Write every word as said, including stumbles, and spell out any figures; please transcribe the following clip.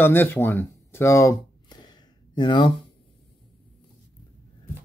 On this one. So, you know.